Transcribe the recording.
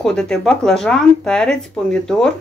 Входити баклажан, перець, помідор.